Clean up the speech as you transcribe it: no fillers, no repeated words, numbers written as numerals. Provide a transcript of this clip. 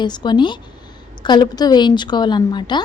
వేసుకొని కలుపుతూ వేయించుకోవాలన్నమాట.